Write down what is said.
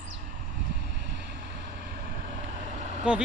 Como